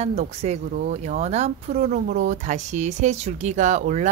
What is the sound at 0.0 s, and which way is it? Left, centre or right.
Speech, right.